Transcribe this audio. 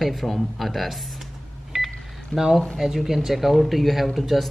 from others. Now as you can check out, you have to just